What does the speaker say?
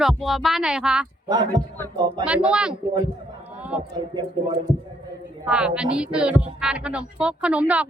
ดอกบัวบ้านไหนคะ บ้านม่วง ค่ะ อันนี้คือโรงทานขนมครกขนมดอก